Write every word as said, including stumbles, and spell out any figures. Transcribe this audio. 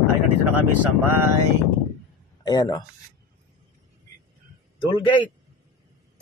Ay, nandito na kami sa may, ayan o, toll gate.